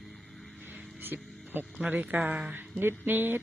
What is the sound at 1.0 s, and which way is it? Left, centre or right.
Music, right.